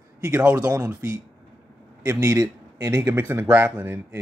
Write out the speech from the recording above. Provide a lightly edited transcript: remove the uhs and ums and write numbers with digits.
He could hold his own on the feet if needed, and he can mix in the grappling and